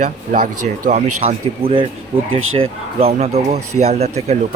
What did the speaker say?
লাগছে। তো আমি শান্তিপুরের উদ্দেশ্যে রওনা দেবো শিয়ালদা থেকে। লোকাল।